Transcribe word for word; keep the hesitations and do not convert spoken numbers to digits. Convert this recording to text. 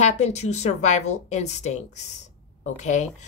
Tap into survival instincts, okay?